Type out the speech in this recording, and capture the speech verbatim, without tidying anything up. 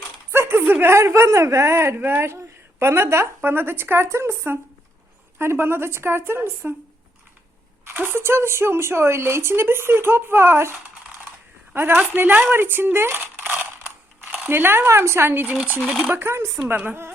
Sakızı ver bana, ver ver. Bana da bana da çıkartır mısın? Hani bana da çıkartır mısın? Nasıl çalışıyormuş öyle? İçinde bir sürü top var. Aras, neler var içinde? Neler varmış anneciğim içinde? Bir bakar mısın bana?